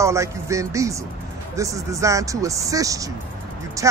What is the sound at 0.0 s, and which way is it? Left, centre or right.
Speech, centre.